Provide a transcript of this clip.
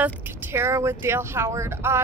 Katera with Dale Howard.